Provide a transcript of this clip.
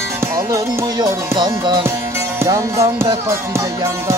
Alınmıyor zamdan, yandan be fasulye yandan.